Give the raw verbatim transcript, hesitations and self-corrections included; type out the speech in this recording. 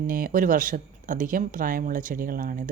പിന്നെ ഒരു വർഷം അധികം പ്രായമുള്ള ചെടികളാണിത്.